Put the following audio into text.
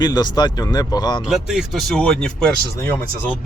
Достатньо непогано. Для тих, хто сьогодні вперше знайомиться з.